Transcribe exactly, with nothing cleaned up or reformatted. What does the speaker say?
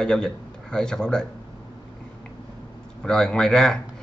Giao dịch hai sản phẩm đây. Rồi ngoài ra.